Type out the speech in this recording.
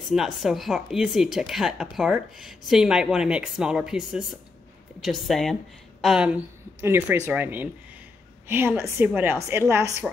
It's not so easy to cut apart, so you might want to make smaller pieces, just saying. In your freezer, I mean. And let's see what else. It lasts for